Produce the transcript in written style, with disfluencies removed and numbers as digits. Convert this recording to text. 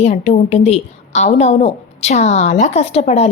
అంటూ ఉంటుంది. అవునవును, చాలా కష్టపడాలి.